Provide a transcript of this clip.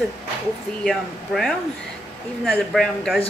Of the brown, even though the brown goes